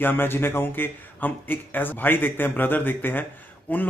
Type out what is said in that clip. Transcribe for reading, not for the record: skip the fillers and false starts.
या मैं जिन्हें कहूँ कि हम एक एज भाई देखते हैं, ब्रदर देखते हैं, उन।